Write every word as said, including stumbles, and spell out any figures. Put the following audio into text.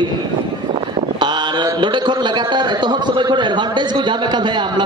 और नोडे खन लगातार एतहब समय खन एडवांटेज को जामे कान थाया।